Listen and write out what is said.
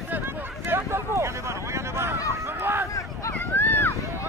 Regarde le ballon, regarde le ballon.